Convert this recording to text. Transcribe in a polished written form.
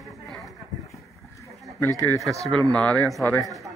मिलके फेस्टिवल मना रहे हैं सारे।